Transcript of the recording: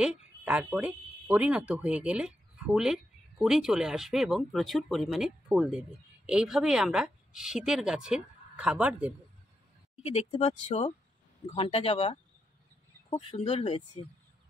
তারপরে পরিণত হয়ে গেলে ফুলের কুড়ি চলে আসবে এবং প্রচুর পরিমাণে ফুল দেবে। এইভাবেই আমরা শীতের গাছের খাবার দেব। দেখতে পাচ্ছ ঘন্টা জবা খুব সুন্দর হয়েছে।